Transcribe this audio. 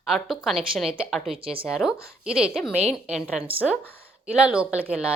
అటు కనెక్షన్ అయితే అటు ఇచ్చేసారు. ఇదైతే మెయిన్ ఎంట్రన్స్. ఇలా లోపలికి వెళ్ళాలి.